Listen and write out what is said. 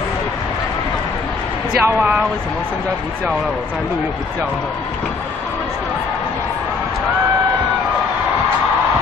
叫啊！为什么现在不叫了？我在录又不叫了。